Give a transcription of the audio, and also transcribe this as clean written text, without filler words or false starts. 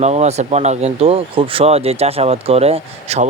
মাগুর মাছের পোনা কিন্তু খুব সহজে চাষাবাদ করে।